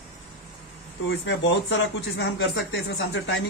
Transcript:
तो इसमें बहुत सारा कुछ इसमें हम कर सकते हैं। इसमें सनसेट टाइमिंग।